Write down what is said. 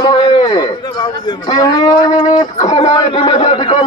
3 minute সময় ইতিমধ্যে অতিক্ৰম।